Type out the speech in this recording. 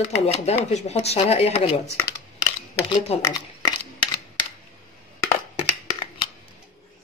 لوحدها، مفيش بحطش عليها اي حاجة دلوقتي، بخلطها الأول.